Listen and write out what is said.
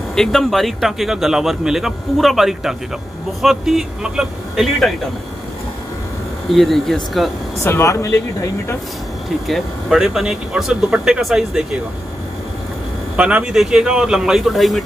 एकदम बारीक टांके का गला वर्क मिलेगा, पूरा बारीक टांके का, बहुत ही मतलब एलीट आइटम है। ये देखिए इसका सलवार मिलेगी 2.5 मीटर, ठीक है, बड़े पने की। और सर दुपट्टे का साइज देखिएगा, पना भी देखिएगा और लंबाई तो 2.5 मीटर।